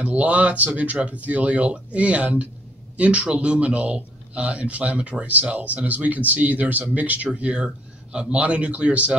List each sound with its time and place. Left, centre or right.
0.0 s a man's voice: right
7.3 s a man's voice: right